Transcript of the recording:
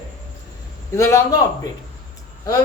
இதெல்லாம் தான் அப்டேட். அதாவது.